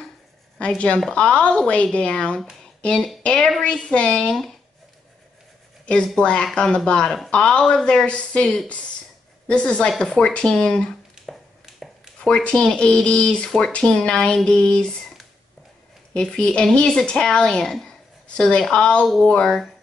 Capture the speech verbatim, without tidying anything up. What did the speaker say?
I jump all the way down, and everything is black on the bottom. All of their suits. This is like the fourteen, fourteen eighties, fourteen nineties. If you, and he's Italian, so they all wore.